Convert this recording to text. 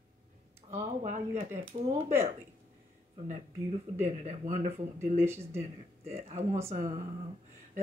All while you got that full belly from that beautiful dinner, that wonderful, delicious dinner that I want some.